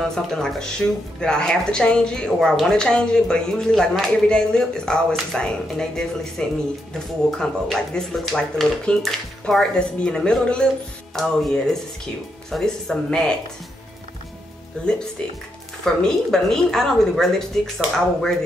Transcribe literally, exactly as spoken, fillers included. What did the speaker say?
Something like a shoot that I have to change it or I want to change it, but usually like my everyday lip is always the same, and they definitely sent me the full combo. Like this looks like the little pink part that's be in the middle of the lips. Oh yeah, this is cute. So this is a matte lipstick for me, but me, I don't really wear lipstick, so I will wear this.